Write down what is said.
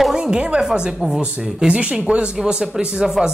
Ou ninguém vai fazer por você. Existem coisas que você precisa fazer.